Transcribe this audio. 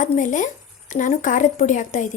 ಆದಮೇಲೆ ನಾನು ಖಾರದ ಪುಡಿ ಹಾಕ್ತಾಯಿದ್ದೀನಿ.